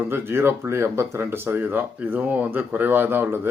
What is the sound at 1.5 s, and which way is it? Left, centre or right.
Speech, right.